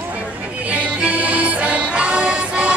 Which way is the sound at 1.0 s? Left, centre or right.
Right.